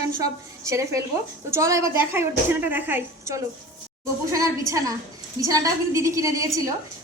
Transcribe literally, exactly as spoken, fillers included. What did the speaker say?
সব সেরে ফেলবো। তো চলো এবার দেখাই, ওর বিছানাটা দেখাই, চলো। গোপুসোনার বিছানা, বিছানাটাও কিন্তু দিদি কিনে দিয়েছিল।